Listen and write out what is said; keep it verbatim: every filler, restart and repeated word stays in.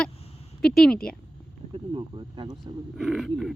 পিটিম এতিয়া। তাকেতো মই কওঁ, কাগজ চাগজ কি লৈ?